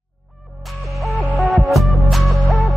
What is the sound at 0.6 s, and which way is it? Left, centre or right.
Music, centre.